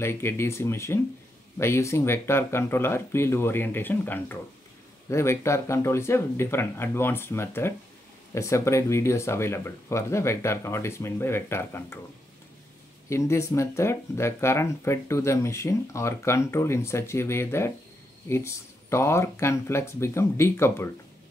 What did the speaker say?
Like a DC machine by using vector control or field orientation control. The vector control is a different advanced method. The separate videos available for the vector control. What is meant by vector control? In this method, the current fed to the machine are controlled in such a way that its torque and flux become decoupled.